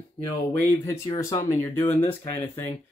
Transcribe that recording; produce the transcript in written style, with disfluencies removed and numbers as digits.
You know, a wave hits you or something and you're doing this kind of thing.